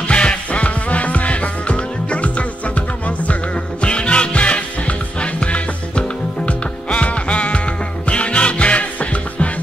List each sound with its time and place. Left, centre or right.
0.0 s music: left